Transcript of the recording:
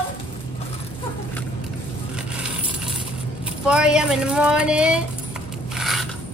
4 a.m. in the morning.